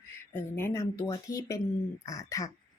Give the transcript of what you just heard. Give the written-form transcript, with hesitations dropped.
แนะนำตัวที่เป็นถัก